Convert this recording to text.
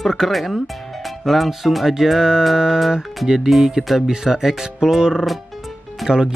Keren. Langsung aja, jadi kita bisa explore. Kalau